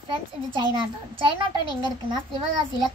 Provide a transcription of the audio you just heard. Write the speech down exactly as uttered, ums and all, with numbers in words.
Friends, இது China down. China down எங்கே இருக்குன்னா சிவகாசியில்.